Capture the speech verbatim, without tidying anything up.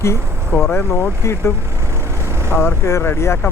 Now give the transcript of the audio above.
കുറേ നോക്കിയിട്ടും അവർക്ക് റെഡിയാക്കാൻ.